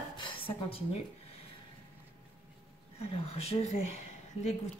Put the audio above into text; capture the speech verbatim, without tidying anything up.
Ça continue. Alors, je vais l'égoutter.